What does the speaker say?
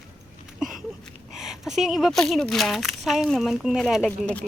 Kasi yung iba pa hinog na, sayang naman kung nalalaglag.